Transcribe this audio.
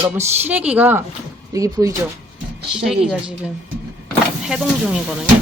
여러분, 시래기가 여기 보이죠? 시래기가 지금 해동 중이거든요.